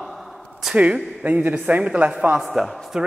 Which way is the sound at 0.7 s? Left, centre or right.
Right.